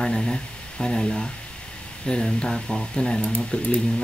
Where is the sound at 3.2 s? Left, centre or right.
Left.